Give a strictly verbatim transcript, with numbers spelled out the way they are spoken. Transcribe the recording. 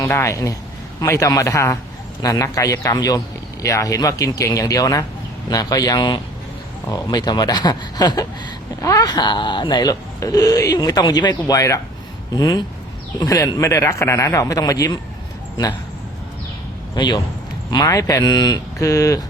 ได้เนี่ยไม่ธรรมดานะนักกายกรรมโยม อย่าเห็นว่ากินเก่งอย่างเดียวนะนะก็ยัง โอ้ไม่ธรรมดา อ่าไหนลูกเอ้ยไม่ต้องยิ้มให้กูบ่อยหรอกอืม ไม่ได้ไม่ได้รักขนาดนั้นหรอกไม่ต้องมายิ้ม นะ ไม่โยม ไม้แผ่นคือ